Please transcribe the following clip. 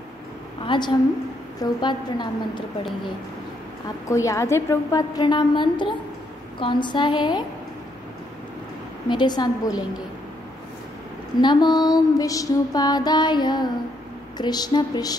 आज हम प्रभुपाद प्रणाम मंत्र पढ़ेंगे। आपको याद है प्रभुपाद प्रणाम मंत्र कौन सा है? मेरे साथ बोलेंगे। नमो विष्णुपादाय कृष्ण।